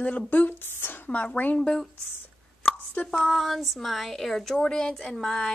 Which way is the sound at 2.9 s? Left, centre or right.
Left.